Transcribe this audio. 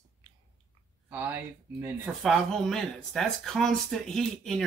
5 minutes. For 5 whole minutes. That's constant heat in your